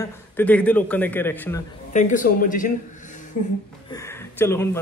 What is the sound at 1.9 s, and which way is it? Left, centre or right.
Speech, left.